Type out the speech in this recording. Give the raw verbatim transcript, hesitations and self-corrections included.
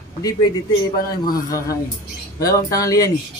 Hindi pwede, te. Eh, paano kayo makakakain? Wala pang tanghalian eh.